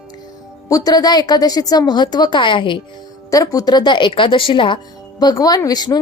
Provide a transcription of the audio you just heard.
पुत्रदा एकादशीचं महत्त्व काय आहे? तर पुत्रदा एकादशीला भगवान विष्णू.